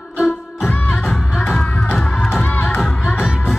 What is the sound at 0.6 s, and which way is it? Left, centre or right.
Music, left.